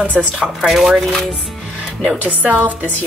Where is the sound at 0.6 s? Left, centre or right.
Centre.